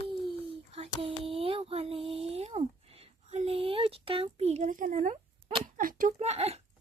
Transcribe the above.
พอแล้ว พอแล้ว พอแล้ว จะกางปีกอะไรขนาดนั้นอ่ะจุ๊บละอ่ะ